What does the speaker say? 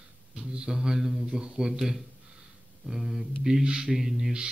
В загальному виходить більший, ніж.